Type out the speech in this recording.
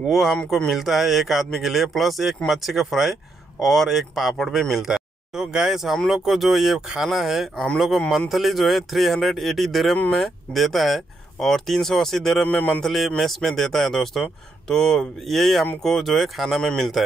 वो हमको मिलता है एक आदमी के लिए, प्लस एक मच्छी का फ्राई और एक पापड़ भी मिलता है। तो गाइस हम लोग को जो ये खाना है हम लोग को मंथली जो है 380 दिरहम में देता है और 380 दिरहम में मंथली मेस में देता है दोस्तों। तो यही हमको जो है खाना में मिलता है।